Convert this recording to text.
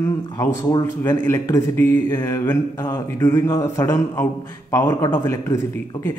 Households when electricity, when during a sudden out power cut of electricity. Okay.